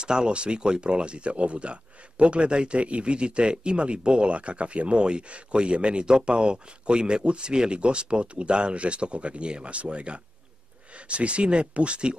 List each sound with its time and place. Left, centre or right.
0.0 s speech: right